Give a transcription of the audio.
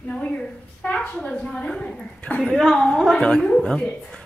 No, your spatula's not in there. No. I moved it.